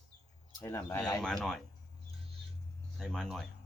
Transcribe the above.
ใส่น้ำหลายๆ หมาน้อย ใส่หมาน้อย